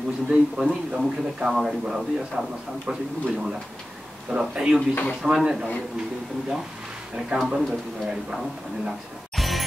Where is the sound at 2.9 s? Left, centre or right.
Right.